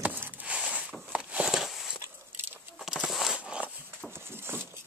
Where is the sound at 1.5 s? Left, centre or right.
Centre.